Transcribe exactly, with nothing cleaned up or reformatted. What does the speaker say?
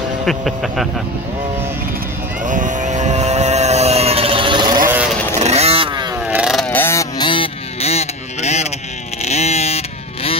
Big hill.